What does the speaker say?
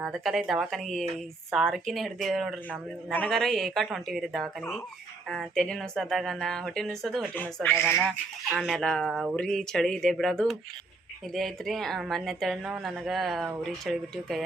ಅದಕ್ಕಲ್ಲೇ ದವಾಖಾನಿಗೆ ಸಾರ್ಕಿನೇ ಹಿಡ್ದೇವಿ ನೋಡ್ರಿ. ನನಗಾರ ಏಕಾಟ್ ಹೊಂಟಿವಿ ರೀ ದವಾಖಾನಿಗೆ. ತಲೆ ನುಸದಾಗನ, ಹೊಟ್ಟೆ ನುಸೋದು, ಹೊಟ್ಟೆ ನುಸೋದಾಗನ, ಆಮೇಲೆ ಉರಿ ಚಳಿ ಇದೆ ಬಿಡೋದು ಇದೇ ಐತ್ರಿ. ಮೊನ್ನೆ ತಳನು ನನಗೆ ಉರಿ ಚಳಿ ಬಿಟ್ಟು ಕೈ.